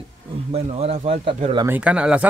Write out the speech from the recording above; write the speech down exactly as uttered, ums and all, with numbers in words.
Bueno, ahora falta, pero la mexicana, la salsa.